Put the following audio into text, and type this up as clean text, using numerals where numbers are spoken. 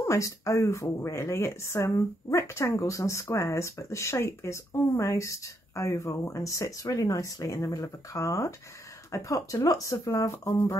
Almost oval really. It's rectangles and squares, but the shape is almost oval and sits really nicely in the middle of a card. I popped a Lots of Love ombre.